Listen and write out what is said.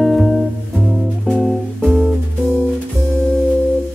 (no speech)